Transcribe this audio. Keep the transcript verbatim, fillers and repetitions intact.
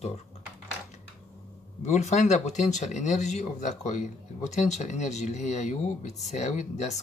Torque. بيقول find the potential energy of the coil. ال potential energy اللي هي U بتساوي ده.